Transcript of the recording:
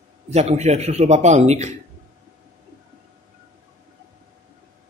Z jaką się przesuwa palnik.